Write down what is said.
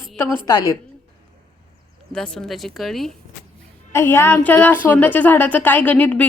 मस्त मस्त आलेत. जास्वंदाची कळी. ह्या आमच्या जास्वंदाच्या झाडाचं काय गणित.